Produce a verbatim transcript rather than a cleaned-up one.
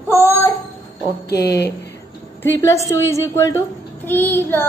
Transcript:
Four. Okay. Three plus two is equal to? Three.